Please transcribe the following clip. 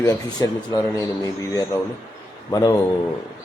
Official మిత్రులారా, నేను మీ BVR రావుని. మనం